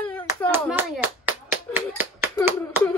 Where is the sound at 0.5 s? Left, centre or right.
Centre.